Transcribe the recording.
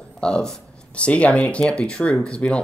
of C. I mean, it can't be true because we don't